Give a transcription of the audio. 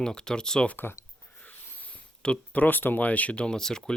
Торцовка. Тут просто маючи дома циркулятор.